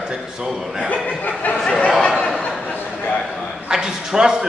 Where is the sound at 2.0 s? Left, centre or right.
Left.